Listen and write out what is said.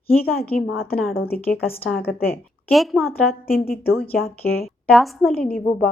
ಹೀಗಾಗಿ ಮಾತನಾಡೋದಿಕ್ಕೆ ಕಷ್ಟ ಆಗುತ್ತೆ. ಕೇಕ್ ಮಾತ್ರ ತಿಂದಿದ್ದು ಯಾಕೆ? ಟಾಸ್ಕ್ನಲ್ಲಿ ನೀವು.